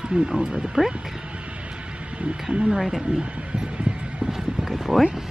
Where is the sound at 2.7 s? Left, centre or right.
Centre.